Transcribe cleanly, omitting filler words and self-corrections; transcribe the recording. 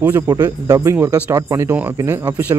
பூஜை போட்டு டப்பிங் ஒர்க்கை ஸ்டார்ட் பண்ணிட்டோம் அப்படின்னு அஃபிஷியலாக.